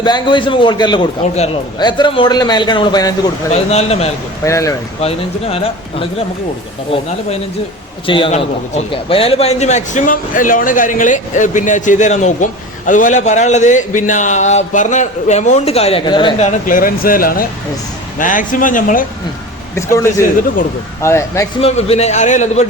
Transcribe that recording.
Bank vice നമുക്ക് all Kerala കൊടുക്കാം. All Kerala കൊടുക്കാം. എത്ര മോഡലിന്റെ മേൽക്കാണ് നമ്മൾ ഫൈനാൻസ് കൊടുക്കുന്നത്? 14-ന്റെ മേൽക്ക്. 14-ന്റെ മേൽക്ക്. 15-ന് മേലെ ഉണ്ടെങ്കിൽ നമുക്ക് കൊടുക്കാം. 14, 15 ചെയ്യാൻ നോക്കാം. ഓക്കെ, 14, 15 മാക്സിമം ലോണ് കാര്യങ്ങൾ പിന്നെ ചെയ്തു തരാൻ നോക്കും. അതുപോലെ പറയാനുള്ളത് പിന്നെ പറഞ്ഞ എമൗണ്ട് കാര്യമാക്കണം. ആണ്, ക്ലിയറൻസ് സെയിലാണ്. മാക്സിമം നമ്മൾ ഡിസ്കൗണ്ട് ചെയ്തിട്ട് കൊടുക്കും. അതെ, മാക്സിമം. പിന്നെ അറിയാലോ, ഇതിപ്പോ.